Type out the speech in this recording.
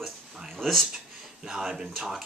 With my lisp and how I've been talking.